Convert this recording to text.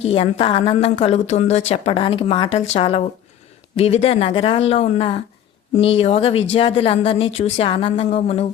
ఎంత ఆనందం కలుగుతుందో చెప్పడానికి మాటలు చాలవు. వివిధ నగరాల్లో ఉన్న నీ యోగ విద్యార్థులందరినీ చూసి ఆనందంగా.